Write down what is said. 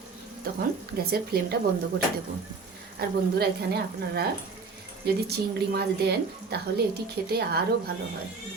তখন গ্যাসের ফ্লেমটা বন্ধ করে দেব। আর বন্ধুরা, এখানে আপনারা যদি চিংড়ি মাছ দেন তাহলে এটি খেতে আরও ভালো হয়।